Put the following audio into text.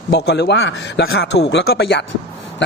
บอกก่อนเลยว่าราคาถูกแล้วก็ประหยัด